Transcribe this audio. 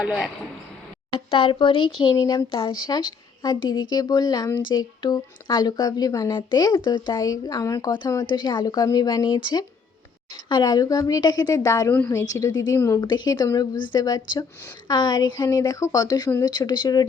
চলো এখন। আর তারপরেই খেয়ে নিলাম তালশাঁস। আর দিদিকে বললাম যে একটু আলু কাবলি বানাতে, তো তাই আমার কথা মতো সে আলু কাবলি বানিয়েছে। আর আলু কাবলিটা খেতে দারুণ হয়েছিল, দিদির মুখ দেখেই তোমরা বুঝতে পারছো। আর এখানে দেখো কত সুন্দর ছোটো ছোটো।